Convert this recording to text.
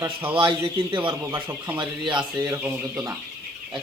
সবাই যে কিনতে পারবো বা সব খামারেরই আছে এরকম কিন্তু না।